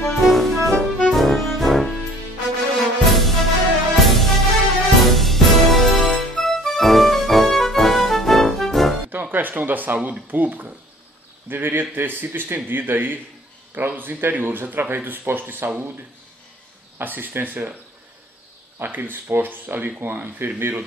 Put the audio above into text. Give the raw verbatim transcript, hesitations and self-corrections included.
Então a questão da saúde pública deveria ter sido estendida aí para os interiores, através dos postos de saúde, assistência àqueles postos ali com a enfermeira.